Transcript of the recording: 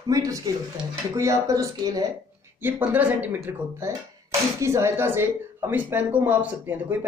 Metre scale होता है। देखो ये आपका जो स्केल है ये 15 सेंटीमीटर का होता है, इसकी सहायता से हम इस पेन को माप सकते हैं। देखो ये।